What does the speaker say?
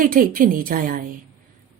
ထိတ်ဖြစ်နေကြရတယ်။